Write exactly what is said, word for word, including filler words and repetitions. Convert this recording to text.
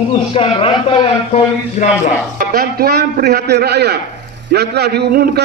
Memutuskan rantaian COVID sembilan belas. Bantuan prihatin rakyat yang telah diumumkan.